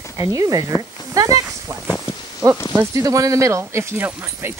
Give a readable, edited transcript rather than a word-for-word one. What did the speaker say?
And you measure the next one. Oh, let's do the one in the middle, if you don't mind, right.